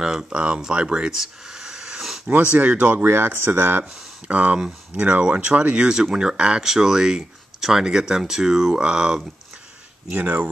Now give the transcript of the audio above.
Of vibrates. You want to see how your dog reacts to that, you know, and try to use it when you're actually trying to get them to, you know,